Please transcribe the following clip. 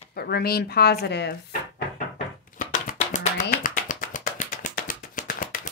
But remain positive. All right.